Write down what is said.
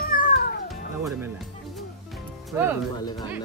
နဝဲတမ့ၢ်လဲၣ်.